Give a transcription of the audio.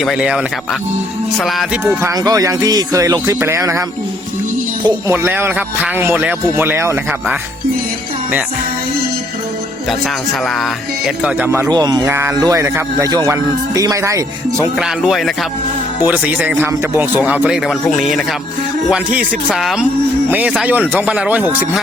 ไว้แล้วนะครับอ่ะศาลาที่ผุพังก็อย่างที่เคยลงคลิปไปแล้วนะครับ ผุหมดแล้วนะครับ พังหมดแล้วผุหมดแล้วนะครับอ่ะ เนี่ย จะสร้างศาลาเอสก็จะมาร่วมงานด้วยนะครับ ในช่วงวันปีใหม่ไทยสงกรานต์ด้วยนะครับ ปู่ฤาษีแสงธรรมจะบวงสรวงเอาตัวเลขในวันพรุ่งนี้นะครับ วันที่ 13 เมษายน 2565